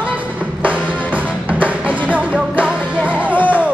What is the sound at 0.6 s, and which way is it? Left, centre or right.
Music, right.